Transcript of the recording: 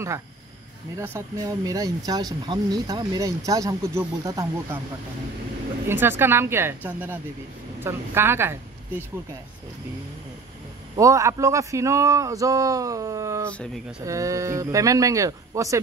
था? मेरा साथ में और मेरा इंचार्ज हम नहीं था, मेरा इंचार्ज हमको जो बोलता था हम वो काम करता था। इंचार्ज का नाम क्या है? चंदना देवी। कहाँ का है? तेजपुर का है। वो आप लोग का फिनो जो पेमेंट बैंक है वो।